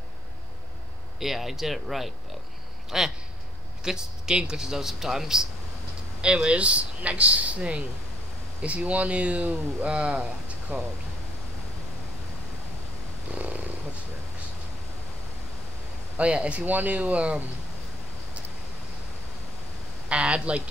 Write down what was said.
Yeah, I did it right, but good game glitches out sometimes. Anyways, next thing, if you want to, what's it called? What's next? Oh yeah, if you want to add like